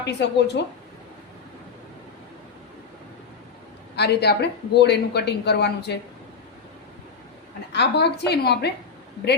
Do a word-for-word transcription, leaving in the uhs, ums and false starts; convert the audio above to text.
આપી શકો છો. આ રીતે આપણે ગોળ એનું કટિંગ કરવાનું છે અને આ ભાગ છે એનું આપણે બ્રેડ.